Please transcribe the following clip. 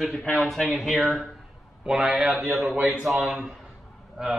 50 pounds hanging here. When I add the other weights on,